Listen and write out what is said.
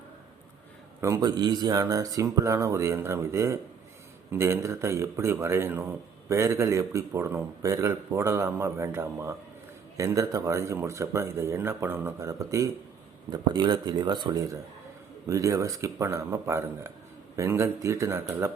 ரொம்ப ஈஸியான சிம்பிளான ஒரு எந்திரம் இது. இந்த எந்திரத்தை எப்படி வரையணும், பெயர்கள் எப்படி போடணும், பெயர்கள் போடலாமா வேண்டாமா, எந்திரத்தை வரைஞ்சி முடிச்சப்பறம் இதை என்ன பண்ணணுங்கிறத பற்றி இந்த பதிவில் தெளிவாக சொல்லிடுறேன். வீடியோவை ஸ்கிப் பண்ணாமல் பாருங்கள். பெண்கள் தீட்டு நாட்களில்.